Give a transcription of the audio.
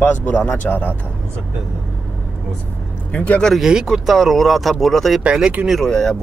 पास बुलाना चाह रहा था। हो सकता है सर, हो सकता है। क्योंकि अगर यही कुत्ता रो रहा था, बोल रहा था, ये पहले क्यों नहीं रोया या?